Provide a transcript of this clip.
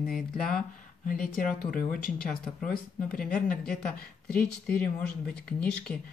Для литературы очень часто просят, ну, примерно где-то 3-4, может быть, книжки.